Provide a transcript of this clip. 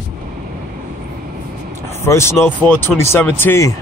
First snowfall 2017.